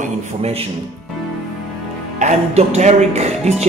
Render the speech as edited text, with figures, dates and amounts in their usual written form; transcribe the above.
Information. I'm Dr. Eric. This